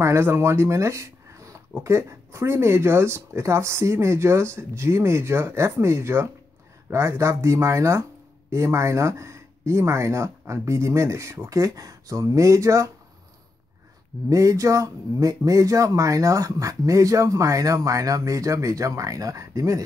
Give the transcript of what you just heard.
Minors and one diminished. Okay, three majors, it have C majors, G major, F major, right? It have D minor, A minor, E minor, and B diminished. Okay, so major, major, major, minor, major, minor, minor, major, major, minor, diminished.